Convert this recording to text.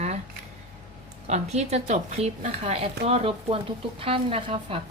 ก่อนที่จะจบคลิปนะคะ แอดก็รบกวนทุกๆท่านนะคะ ฝาก